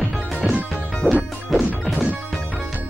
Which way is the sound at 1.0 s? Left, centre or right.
Centre.